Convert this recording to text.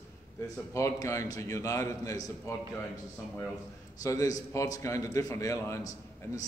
There's a pod going to United and there's a pod going to somewhere else. So there's pods going to different airlines, and it's